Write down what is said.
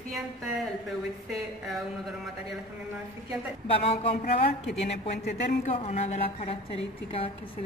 El PVC es uno de los materiales también más eficientes. Vamos a comprobar que tiene puente térmico, una de las características que se